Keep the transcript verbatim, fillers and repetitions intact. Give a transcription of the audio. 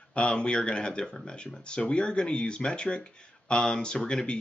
Um, we are gonna have different measurements. So we are gonna use metric. Um, so we're gonna be